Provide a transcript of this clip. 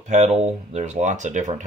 Pedal. There's lots of different